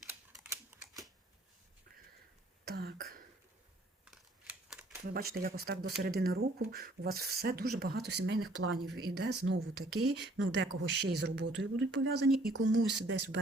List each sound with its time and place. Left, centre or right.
0.1 s typing: centre
2.6 s throat clearing: right
4.0 s scissors: centre
5.1 s speech: right